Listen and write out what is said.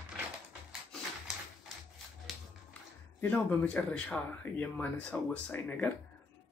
ሌላው በመጨረሻ የማነሳው ወሳኝ ነገር።